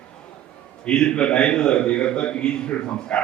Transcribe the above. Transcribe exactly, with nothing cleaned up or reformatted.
ഈജിപ്തിലെ നൈൽ തീരത്ത് ഈജിപ്ഷ്യൻ സംസ്കാരം.